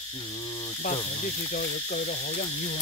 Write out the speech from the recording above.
Npaj txhawv tib si rau yuav kaw rau hauv coj mus yug.